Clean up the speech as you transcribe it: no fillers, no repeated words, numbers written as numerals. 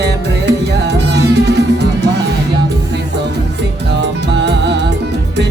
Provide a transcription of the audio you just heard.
นหรือยังหากว่ายังให้ส่งสิ่งตอบมา